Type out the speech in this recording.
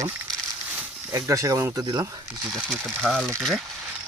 1-150 গ্রামের মতো দিলাম। দেখুন, একটা ভালো করে।